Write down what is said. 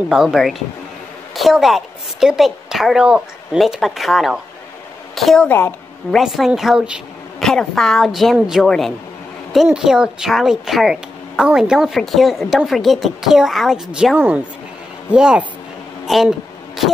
Boebert. Kill that stupid turtle Mitch McConnell. Kill that wrestling coach pedophile Jim Jordan. Then kill Charlie Kirk. Oh, and don't forget to kill Alex Jones. Yes, and kill.